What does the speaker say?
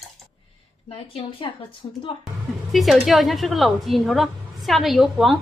来姜片和葱段。这小鸡好像是个老鸡，你瞅瞅，下这油黄。